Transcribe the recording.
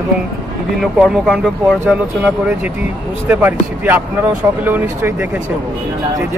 এবং বিভিন্ন কর্মকাণ্ড পর্যালোচনা করে যেটি বুঝতে পারি, সেটি আপনারাও সকলেও নিশ্চয়ই দেখেছেন যে।